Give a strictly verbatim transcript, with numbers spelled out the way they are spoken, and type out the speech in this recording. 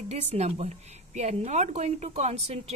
This number. We are not going to concentrate.